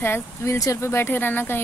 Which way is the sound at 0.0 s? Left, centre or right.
Left.